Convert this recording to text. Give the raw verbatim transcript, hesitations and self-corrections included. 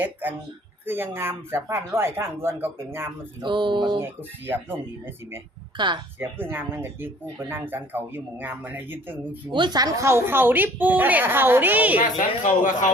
ล็กอันคือยังงามสะพานลอยทางด่วนเขาเป็นงามมันสิเนาะ โอ้ บางไงก็เสียบลงดินนะสิแม่ ค่ะ เสียบคืองามนั่นก็จีปูไปนั่งสันเขาอยู่หม่องงามมันให้ยึดตึงสูง อุ้ยสันเข่าเข่าดิปูเลขเข่าดิ สันเขากับเขา